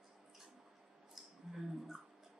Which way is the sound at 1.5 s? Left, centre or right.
Centre.